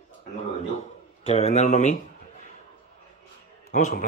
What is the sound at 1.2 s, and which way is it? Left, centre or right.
Speech, left.